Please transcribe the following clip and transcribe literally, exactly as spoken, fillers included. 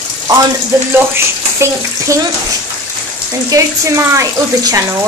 On the Lush Think Pink. And go to my other channel.